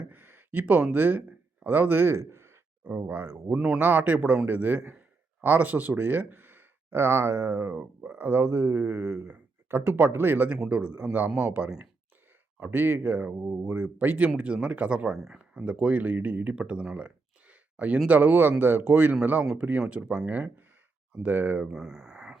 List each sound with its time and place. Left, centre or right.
0.0 s a sound: right
1.6 s speech: right
3.8 s a man's voice: right
12.5 s speech: right
14.3 s speech: centre
15.1 s speech: centre
17.5 s a sound: centre
18.1 s speech: right
21.6 s speech: centre